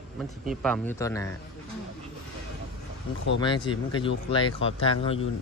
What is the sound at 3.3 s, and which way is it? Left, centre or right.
A man's voice, centre.